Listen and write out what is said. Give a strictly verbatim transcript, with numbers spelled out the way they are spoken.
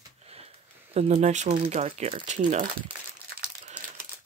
Then the next one we got Giratina.